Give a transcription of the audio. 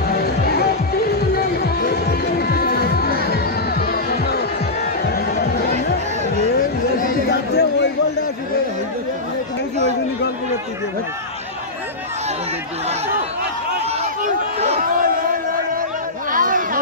ওই বলটা ওই জন্যই গল্প করতে।